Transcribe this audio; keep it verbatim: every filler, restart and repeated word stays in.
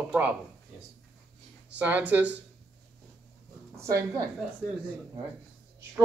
A problem. Yes. Scientists, same thing. Same thing. Right?